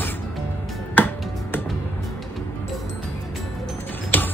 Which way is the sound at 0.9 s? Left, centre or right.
Left.